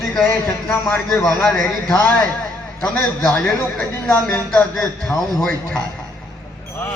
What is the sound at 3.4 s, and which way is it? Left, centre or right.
A man's voice, centre.